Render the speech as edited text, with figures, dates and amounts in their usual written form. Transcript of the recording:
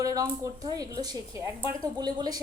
করে রং করতে হয় এগুলো শেখে। একবারে তো বলে বলে।